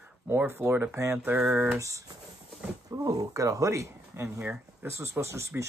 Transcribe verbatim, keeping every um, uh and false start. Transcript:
More Florida Panthers. Ooh, got a hoodie in here. This was supposed to just be